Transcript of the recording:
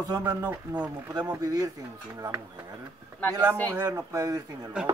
Los hombres no podemos vivir sin la mujer. Ni la mujer no puede vivir sin el hombre.